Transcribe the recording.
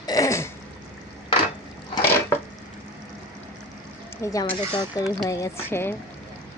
এই যে আমাদের তরকারি হয়ে গেছে।